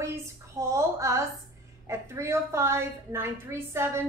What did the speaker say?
Always call us at 305-937.